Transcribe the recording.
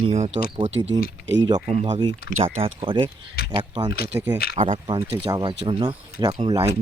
নিয়ত প্রতিদিন এই রকমভাবেই যাতায়াত করে এক প্রান্ত থেকে আর এক প্রান্তে যাওয়ার জন্য এরকম লাইন।